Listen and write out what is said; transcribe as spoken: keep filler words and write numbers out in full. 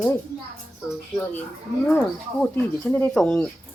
ย เออเชื่อเอง เออพูดที่เดี๋ยวฉันจะได้ส่ง